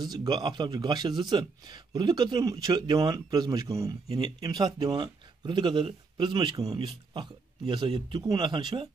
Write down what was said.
آفتابچہِ گاشہِ زٕژٕ۔ رُدٕ قطرٕ چھِ دِوان پرٛزمٕچ کٲم، یعنی اَمہِ ساتہٕ دِوان رُدٕ قطرٕ پرٛزمٕچ کٲم، یُس اکھ یہِ ہسا یہِ ترٛکوٗن آسان چھُ۔